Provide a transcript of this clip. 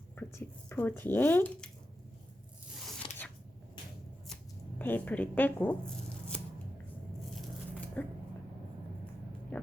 부직포 뒤에 테이프를 떼고.